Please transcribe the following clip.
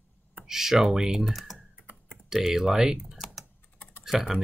Showing daylight. I'm